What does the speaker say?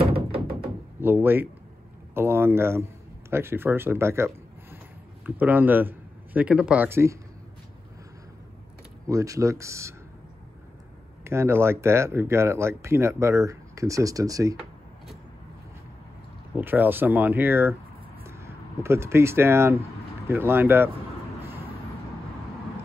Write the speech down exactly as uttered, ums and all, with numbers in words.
A little weight along, uh, actually first, let me back up. We put on the thickened epoxy, which looks kind of like that. We've got it like peanut butter consistency. We'll trowel some on here. We'll put the piece down, get it lined up.